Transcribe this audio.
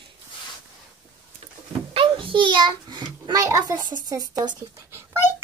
I'm here. My other sister's still sleeping. Wake